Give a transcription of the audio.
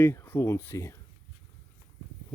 Функції.